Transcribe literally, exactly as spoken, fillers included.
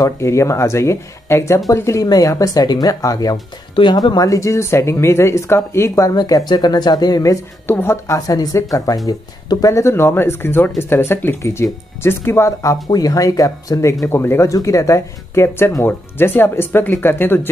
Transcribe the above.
Area में आ जाइए। Example के लिए मैं यहाँ पे सेटिंग में आ गया हूँ। तो यहाँ पे मान लीजिए जो सेटिंग इमेज है इसका आप एक बार में कैप्चर करना चाहते हैं इमेज, तो बहुत आसानी से कर पाएंगे। तो पहले तो नॉर्मल स्क्रीनशॉट इस तरह से क्लिक कीजिए, जिसके बाद आपको यहाँ एक ऑप्शन देखने को मिलेगा जो कि रहता है कैप्चर मोड। जैसे आप इस पर क्लिक करते हैं तो।